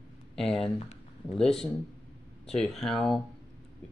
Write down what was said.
And listen to how.